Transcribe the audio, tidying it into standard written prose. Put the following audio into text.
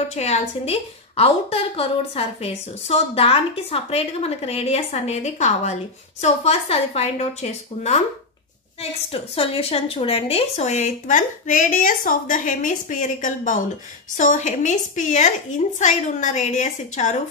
చేయాల్సింది outer curved surface. So దానికి సపరేట్గా మనకు రేడియస్ అనేది కావాలి. సో ఫస్ట్ అది ఫైండ్ అవుట్ చేసుకుందాం. నెక్స్ట్ సొల్యూషన్ చూడండి. So eighth one, radius of the hemispherical bowl. So hemisphere inside ఉన్న రేడియస్ ఇచ్చారు.